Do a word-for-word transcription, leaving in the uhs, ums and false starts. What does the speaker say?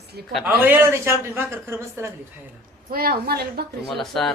अहो येळवणीची आमटी भाकर खरं मस्त लागली खायला. होय अहो, मला बी भाकरी तुम्हाला सार.